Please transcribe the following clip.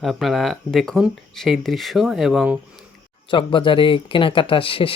আপনারা দেখুন সেই দৃশ্য এবং চকবাজারে কেনাকাটা শেষ।